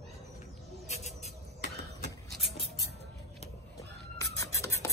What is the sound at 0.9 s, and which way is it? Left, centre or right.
Vehicle, left.